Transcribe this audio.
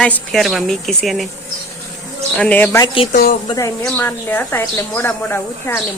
ફેરવા મૂકી છે એને. અને બાકી તો બધા મહેમાન ને હતા એટલે મોડા મોડા ઉઠ્યા અને.